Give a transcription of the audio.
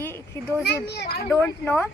Those who don't know.